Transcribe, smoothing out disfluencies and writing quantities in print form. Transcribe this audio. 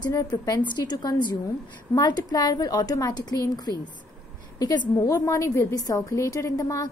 Propensity to consume, multiplier will automatically increase because more money will be circulated in the market.